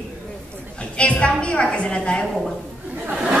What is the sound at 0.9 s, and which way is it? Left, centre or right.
A woman's voice, centre.